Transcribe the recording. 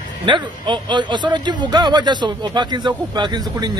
Naye osobola ogivuga oba just opakinze kupakinze kulinnya?